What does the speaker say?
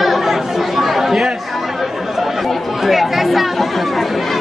Yes.